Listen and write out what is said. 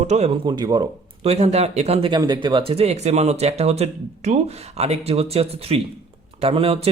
এবং কোনটি বড়। তো এখান থেকে আমি দেখতে পাচ্ছি যে এক্স এর মান হচ্ছে একটা হচ্ছে 2 আর একটি হচ্ছে 3। তার মানে হচ্ছে।